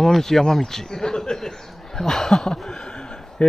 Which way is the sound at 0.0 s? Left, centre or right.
Centre.